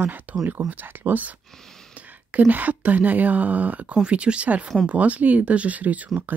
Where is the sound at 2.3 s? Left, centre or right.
Right.